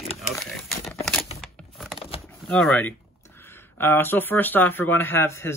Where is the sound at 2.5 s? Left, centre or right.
Centre.